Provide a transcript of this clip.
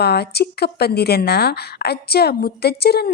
ಚಿಕ್ಕಪ್ಪಂದಿರನ್ನ, ಅಜ್ಜ ಮುತ್ತಜ್ಜರನ್ನ.